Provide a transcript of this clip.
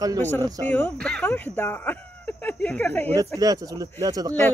باش نربيهم بدقة وحده. ياك أخي؟ ولا ثلاثة، ولا ثلاثة دقه. لا.